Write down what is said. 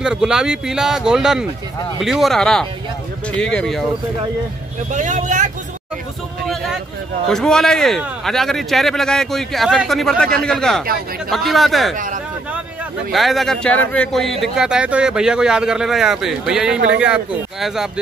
अंदर गुलाबी, पीला, गोल्डन, ब्लू और हरा। ठीक है भैया, ओके। खुशबू वाला है ये। अच्छा, अगर ये चेहरे पे लगाए कोई इफेक्ट तो नहीं पड़ता केमिकल का? पक्की बात है। गाइस अगर चेहरे पे कोई दिक्कत आए तो ये भैया को याद कर लेना, यहाँ पे भैया यही मिलेंगे आपको। गाइस आप।